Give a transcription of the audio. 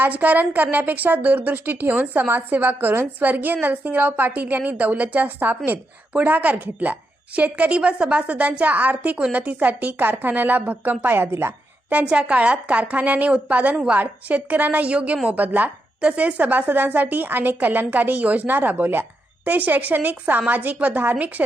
राजकारण करण्यापेक्षा दूरदृष्टी ठेवून समाजसेवा करून स्वर्गीय नरसिंगराव पाटील यांनी दौलतच्या स्थापनेत पुढाकार घेतला. शेतकरी व सभासदांच्या आर्थिक उन्नतीसाठी कारखान्याला भक्कम पाया दिला. त्यांच्या काळात कारखान्याने उत्पादन वाढ, शेतकऱ्यांना योग्य मोबदला तसेच सभासदांसाठी अनेक कल्याणकारी योजना राबवल्या. ते शैक्षणिक, सामाजिक व धार्मिक.